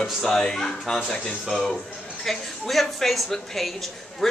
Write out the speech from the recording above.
Website, contact info. Okay, we have a Facebook page,